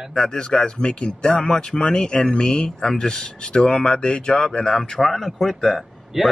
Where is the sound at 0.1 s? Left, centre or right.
Left.